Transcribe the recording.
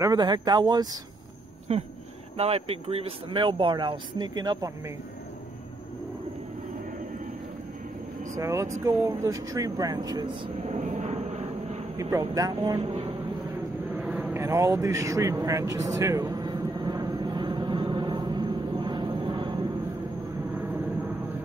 Whatever the heck that was, that might be Grievous the male barred owl sneaking up on me. So let's go over those tree branches. He broke that one, and all of these tree branches too.